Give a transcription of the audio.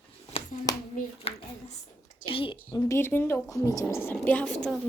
Sen onu bir günde nasıl okuyacaksın? Bir günde okumayacağım zaten. Bir hafta.